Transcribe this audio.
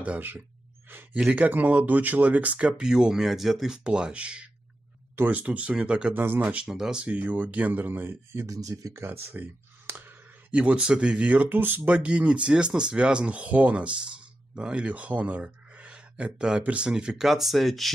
Даже. Или как молодой человек с копьем и одетый в плащ. То есть тут все не так однозначно, да, с ее гендерной идентификацией. И вот с этой Виртус богини тесно связан Хонос, да, или Хонор. Это персонификация.